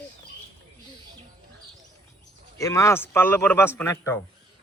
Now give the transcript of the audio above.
এ মাছ পারলে পরে বাঁচবো না একটাও।